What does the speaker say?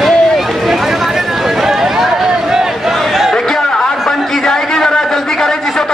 देखिए आग बंद की जाएगी, जरा जल्दी करें जिसे।